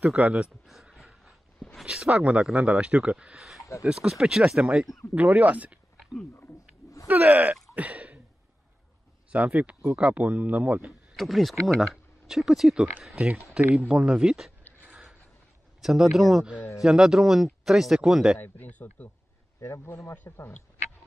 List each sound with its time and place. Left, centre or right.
0.0 s speech: centre
1.9 s speech: centre
5.1 s speech: right
7.1 s speech: right
7.7 s throat clearing: centre
9.3 s speech: right
10.9 s speech: centre
15.8 s speech: centre
18.4 s speech: left
19.6 s speech: left